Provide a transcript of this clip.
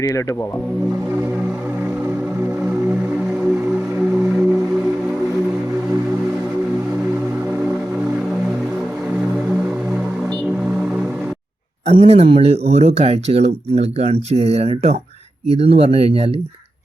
വീഡിയോയിലോട്ട് പോവാം. അങ്ങനെ നമ്മൾ ഓരോ കാഴ്ചകളും നിങ്ങൾക്ക് കാണിച്ചു തരാണ് കേട്ടോ. ഇതെന്ന് പറഞ്ഞു കഴിഞ്ഞാൽ